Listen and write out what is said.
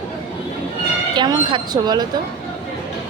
কেমন খাচ্ছ বলো তো?